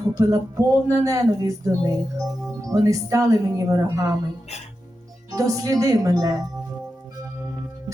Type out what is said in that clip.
Охопила повна ненависть до них. Вони стали мені ворогами. Досліди мене.